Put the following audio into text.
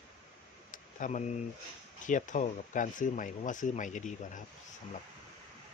ถ้ามันเทียบเท่ากับการซื้อใหม่ผมว่าซื้อใหม่จะดีกว่านะครับสำหรับ